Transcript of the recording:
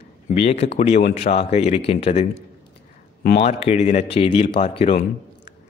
வியக்கக்கூடிய ஒன்றாக இருக்கின்றது. மார்க் எழுதின செய்தியில் பார்க்கிறோம்.